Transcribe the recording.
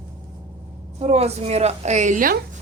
Розмір L.